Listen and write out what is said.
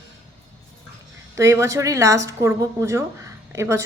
তো এবছরই লাস্ট করব পুজো। এবছর।